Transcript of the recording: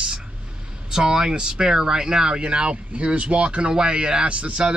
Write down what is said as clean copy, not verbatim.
It's all I can spare right now, you know. He was walking away. He had asked this other